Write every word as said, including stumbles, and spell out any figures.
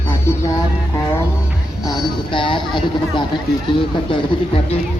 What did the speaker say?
ทีมงานของ อ่านิสการอนุกรรมการทั้งสี่ทีขอบใจกับพิธีกรยิ่ง.